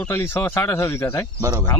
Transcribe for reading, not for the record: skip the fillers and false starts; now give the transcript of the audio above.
Totally 6, 6.5 વીઘા થાય. બરોબર.